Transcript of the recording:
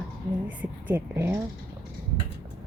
นี้17แล้ว